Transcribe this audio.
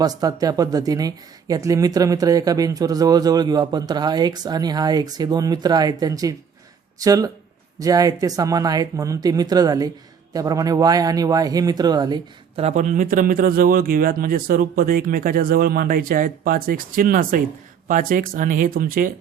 बसतात त्या पद्धतीने यातले मित्र मित्र एका बेंचवर जवळजवळ घेऊ आपण. तर हा एक्स आणि हा एक्स हे दोन मित्र आहेत, त्यांचे चल जे आहेत ते समान आहेत म्हणून ते मित्र झाले. त्याप्रमाणे वाय आणि वाय हे मित्र झाले. तर आपण मित्र मित्र जवळ घेऊयात, म्हणजे सर्व पदे एकमेकाच्या जवळ मांडायचे आहेत. 5 एक्स चिन्हासहित 5 एक्स आणि हे तुमचे.